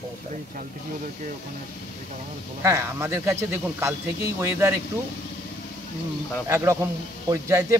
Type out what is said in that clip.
হ্যাঁ, আমাদের কাছে দেখুন কাল থেকেই ওয়েদার একটু একরকম পর্যায়েতে।